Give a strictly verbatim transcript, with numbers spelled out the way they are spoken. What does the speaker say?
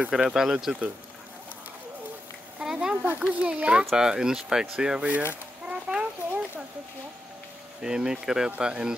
Kereta lucu tuh. Kereta bagus ya ya. Kereta inspeksi apa ya? Kereta yang bagus ya. Ini kereta.